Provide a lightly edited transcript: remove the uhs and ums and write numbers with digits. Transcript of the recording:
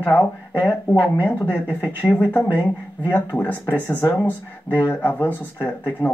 É o aumento de efetivo e também viaturas. Precisamos de avanços tecnológicos.